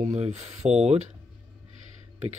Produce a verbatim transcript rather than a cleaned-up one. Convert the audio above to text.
Move forward.